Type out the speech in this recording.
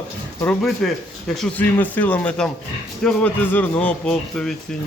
робити, якщо своїми силами там стягувати зерно по оптовій ціні.